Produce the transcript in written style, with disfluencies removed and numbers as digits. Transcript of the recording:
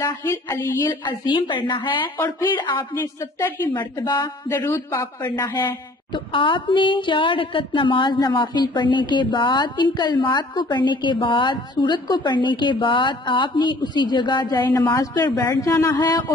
अलिय्यिल अज़ीम पढ़ना है और फिर आपने 70 ही मर्तबा दरूद पाक पढ़ना है। तो आपने 4 रकत नमाज नवाफिल पढ़ने के बाद, इन कलमात को पढ़ने के बाद, सूरत को पढ़ने के बाद आपने उसी जगह जाए नमाज पर बैठ जाना है।